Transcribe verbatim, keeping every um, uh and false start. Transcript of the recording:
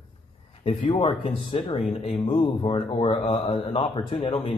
If you are considering a move or, an, or a, a, an opportunity, I don't mean